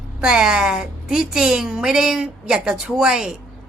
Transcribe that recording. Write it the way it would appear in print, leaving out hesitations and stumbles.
แต่ที่จริงไม่ได้อยากจะช่วย